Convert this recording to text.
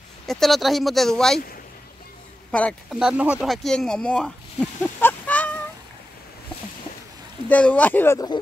Este lo trajimos de Dubái para andar nosotros aquí en Momoa. De Dubái lo trajimos.